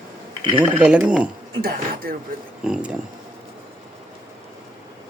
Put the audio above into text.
দিমু, একটু ডাইলা দিমু। হাতের উপরে। হুম, দেন।